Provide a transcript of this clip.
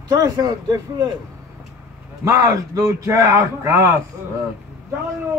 Stai să defilez. M-aș duce acasă. Dar nu.